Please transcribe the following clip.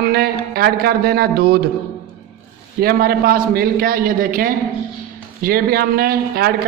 हमने ऐड कर देना दूध। ये हमारे पास मिल्क है, ये देखें, ये भी हमने ऐड।